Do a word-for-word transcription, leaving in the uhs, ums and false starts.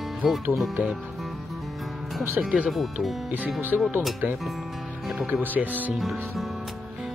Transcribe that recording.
Voltou no tempo. Com certeza voltou. E se você voltou no tempo, é porque você é simples.